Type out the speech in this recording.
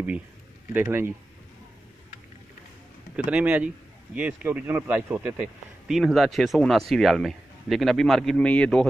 भी देख लें जी कितने में है जी। ये इसके ओरिजिनल प्राइस होते थे 3679 रियाल में, लेकिन अभी मार्केट में ये दो।